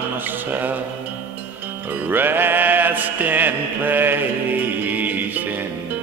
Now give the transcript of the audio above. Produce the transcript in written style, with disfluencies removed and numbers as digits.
Myself a resting place in.